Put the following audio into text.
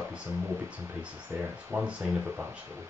Be some more bits and pieces there. And it's one scene of a bunch that we've